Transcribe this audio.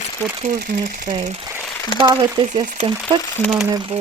Потужніший. Бавитися з цим точно не буду.